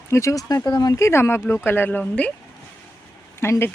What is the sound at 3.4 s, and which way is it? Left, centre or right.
Speech, left.